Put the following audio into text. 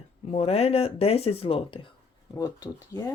Мореля 10 злотих. От тут є.